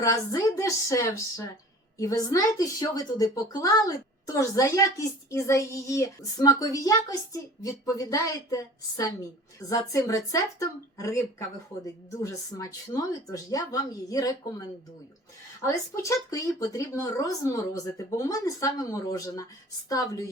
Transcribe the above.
Рази дешевше. І ви знаєте, що ви туди поклали, тож за якість і за її смакові якості відповідаєте самі. За цим рецептом рибка виходить дуже смачною, тож я вам її рекомендую. Але спочатку її потрібно розморозити, бо у мене саме морожена. Ставлю